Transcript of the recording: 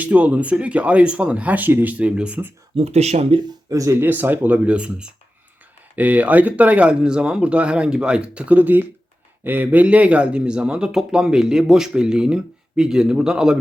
HD olduğunu söylüyor ki arayüz falan her şeyi değiştirebiliyorsunuz. Muhteşem bir özelliğe sahip olabiliyorsunuz. Aygıtlara geldiğiniz zaman burada herhangi bir aygıt takılı değil. Belleğe geldiğimiz zaman da toplam belleği, boş belleğinin bilgilerini buradan alabiliyorsunuz.